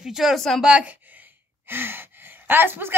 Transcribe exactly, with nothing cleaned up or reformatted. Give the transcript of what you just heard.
Piciorul să-mi bag. A spus că